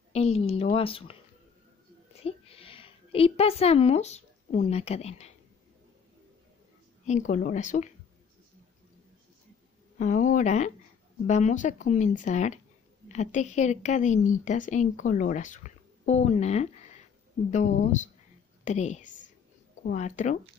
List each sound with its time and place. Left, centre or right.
0.1 s a woman's voice: left
2.2 s a woman's voice: left
7.1 s a woman's voice: left
9.9 s a woman's voice: left